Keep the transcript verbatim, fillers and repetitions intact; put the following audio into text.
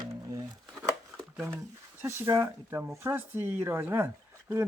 예. 일단 샤시가 일단 뭐 플라스틱이라고 하지만 그래도.